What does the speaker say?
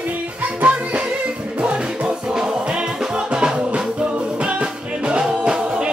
Ẹ kọrin. Èló ni mo sọ? Ọba ògo. Èló.